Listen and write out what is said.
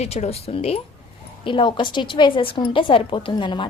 Stitched వస్తుంది. ఇలా ఒక స్టిచ్ వేసేసుకుంటే సరిపోతుంది అనమాట.